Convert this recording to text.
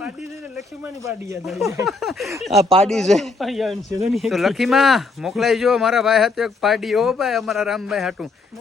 પાડી છે ને, લખીમાની પાડી યાદ આવી જાય. આ પાડી છે. ઉપાડી આવવાની છે તો નહીં. તો લખીમાં મોકલાઈ જો મારા ભાઈ હતો એક પાડી હો ભાઈ, અમારા રામભાઈ હાટું.